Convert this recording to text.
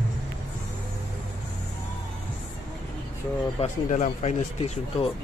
So bas ni dalam final stage untuk